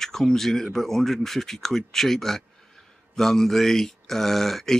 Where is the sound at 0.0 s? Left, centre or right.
Centre.